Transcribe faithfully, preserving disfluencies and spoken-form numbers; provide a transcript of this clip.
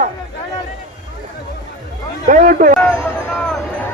ದಯವಿಟ್ಟು.